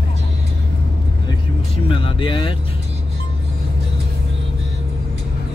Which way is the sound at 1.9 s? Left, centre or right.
Left.